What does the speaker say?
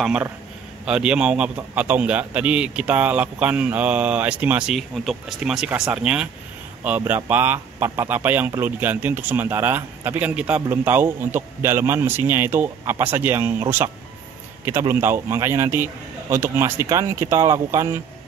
Customer dia mau atau enggak. Tadi kita lakukan estimasi, untuk estimasi kasarnya berapa part-part apa yang perlu diganti untuk sementara. Tapi kan kita belum tahu untuk daleman mesinnya itu apa saja yang rusak. Kita belum tahu. Makanya nanti untuk memastikan kita lakukan.